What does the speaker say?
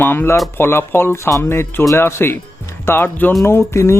মামলার ফলাফল সামনে চলে আসে, তার জন্যও তিনি।